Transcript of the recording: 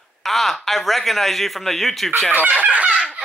Ah, I recognize you from the YouTube channel.